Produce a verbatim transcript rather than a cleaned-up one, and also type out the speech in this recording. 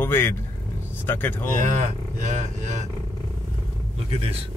COVID, stuck at home. Yeah, yeah, yeah. Look at this.